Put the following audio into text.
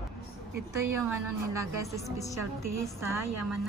Ito yung ano nila guys, specialty sa Yamanashi.